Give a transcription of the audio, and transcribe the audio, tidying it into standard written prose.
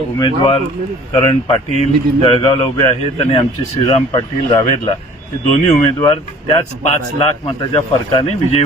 उमेदवार करण पाटील जळगावला उभे आहेत आणि आमचे श्रीराम पाटील रावेरला. हे दोन्ही उमेदवार त्याच 5 लाख मताच्या फरकाने विजयी.